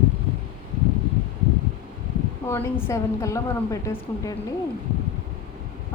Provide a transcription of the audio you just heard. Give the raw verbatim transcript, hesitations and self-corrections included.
Morning seven కల్లా మనం పెట్టేసుకుంటే అండి.